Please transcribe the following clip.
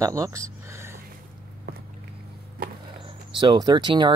That looks. So 13 yards.